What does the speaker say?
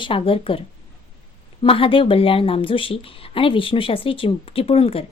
आगरकर, महादेव बल्लाळ नामजोशी आणि विष्णुशास्त्री चिपळूणकर.